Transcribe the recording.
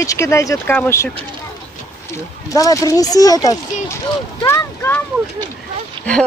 Речке найдет камушек. Давай, принеси этот. Там камушек.